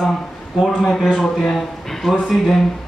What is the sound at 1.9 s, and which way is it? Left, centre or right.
Speech, centre.